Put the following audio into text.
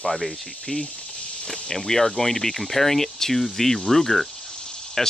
5 ACP, and we are going to be comparing it to the Ruger.